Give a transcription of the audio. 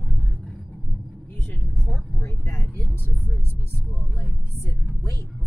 You should incorporate that into Frisbee school, like sit and wait.